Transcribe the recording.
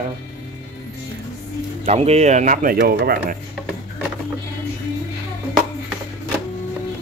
Đóng cái nắp này vô các bạn này.